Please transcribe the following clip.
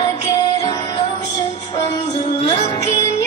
I get a notion from the look in.